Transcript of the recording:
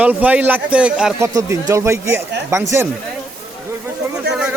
জলপাই লাগতে আর কতদিন? জলপাই কি ভাঙছেন?